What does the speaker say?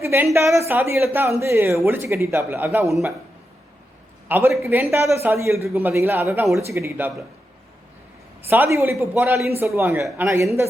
வேண்டாத சாதிகளை தான் வந்து ஒழிச்சு கட்டிட்டாப்புல. அதுதான் உண்மை. அவருக்கு வேண்டாத சாதிகள் இருக்கும் பார்த்தீங்களா, அதை தான் ஒழிச்சு கட்டிக்கிட்டாப்புல. சாதி ஒழிப்பு போராளின்னு சொல்லுவாங்க. ஆனால் எந்த